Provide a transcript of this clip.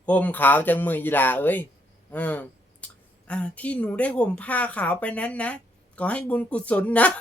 ห่มขาวจังมืออีหลาเอ้ย เออ ที่หนูได้ห่มผ้าขาวไปนั้นนะ ขอให้บุญกุศลนะ